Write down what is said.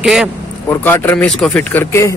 के और कार्टर में इसको फिट करके।